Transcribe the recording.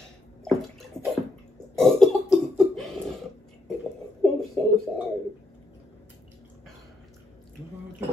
I'm so sorry. What's wrong with you?